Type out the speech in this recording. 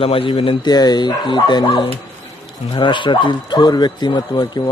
माझी विनंती आहे की त्यांनी महाराष्ट्रातील थोर व्यक्तिमत्व किंवा.